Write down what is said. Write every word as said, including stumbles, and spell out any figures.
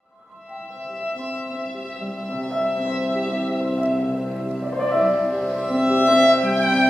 (no speech)